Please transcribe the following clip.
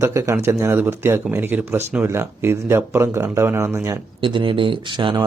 ഇതൊക്കെ കാണിച്ചാൽ ഞാനത് വൃത്തിയാക്കും, എനിക്കൊരു പ്രശ്നമില്ല, ഇതിന്റെ അപ്പുറം കണ്ടവനാണെന്ന് ഞാൻ. ഇതിനിടെ ഷാനവാസ്.